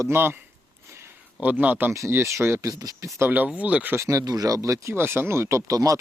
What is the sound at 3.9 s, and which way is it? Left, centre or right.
Speech, right.